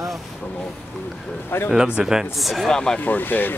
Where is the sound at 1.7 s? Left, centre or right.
Centre.